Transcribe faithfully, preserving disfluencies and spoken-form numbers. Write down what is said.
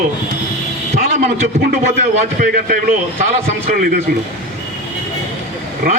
చాలా మనం చెప్పుకుంటూ పోతే వాజ్పేయి గారి టైంలో చాలా సంస్కరణలు ఈ దేశంలో.